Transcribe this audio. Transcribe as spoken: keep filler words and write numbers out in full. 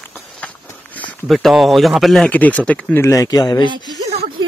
बेटा यहाँ पे लैंकी देख सकते हैं कितनी लैंकी आए भाई।